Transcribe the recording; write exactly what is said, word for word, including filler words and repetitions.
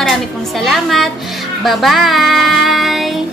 Marami pong salamat. Bye-bye!